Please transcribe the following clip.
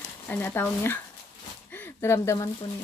Ano tawag niya? Naramdaman ko ni.